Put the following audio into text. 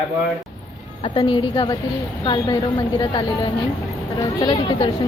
आता नेरळी गावातील कालभैरव मंदिरात आलेलो आहे, तर चला तिथे दर्शन.